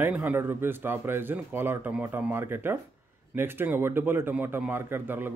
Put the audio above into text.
900 rupees top price in Kolar tomato market. Next ఇంకా Vaddipalli tomato market ధరల.